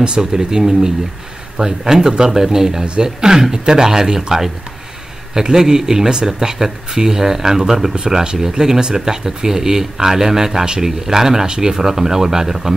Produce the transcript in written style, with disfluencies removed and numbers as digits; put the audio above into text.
35 من 100. طيب عند الضرب يا أبنائي الأعزاء اتبع هذه القاعدة. هتلاقي المسألة بتاعتك فيها عند ضرب الكسور العشرية، هتلاقي المسألة بتاعتك فيها إيه؟ علامات عشرية. العلامة العشرية في الرقم الأول بعد الرقمين.